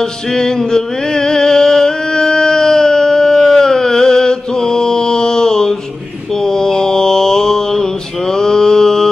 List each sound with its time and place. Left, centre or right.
0.0 s music: centre
6.4 s mantra: centre